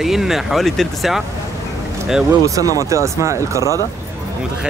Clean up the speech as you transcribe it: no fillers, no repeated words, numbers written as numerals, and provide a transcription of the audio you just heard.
حوالي تلت ساعة ووصلنا منطقة اسمها الكرادة. متخيل.